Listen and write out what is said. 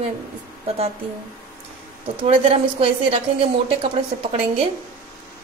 मैं बताती हूँ। तो थोड़ी देर हम इसको ऐसे ही रखेंगे, मोटे कपड़े से पकड़ेंगे।